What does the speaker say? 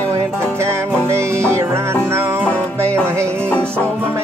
Went to town one day riding on a bale of hay, sold the